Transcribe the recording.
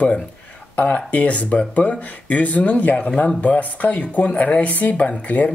А СБП оьзининъ ягыннан баска уьйкен Россия банклер.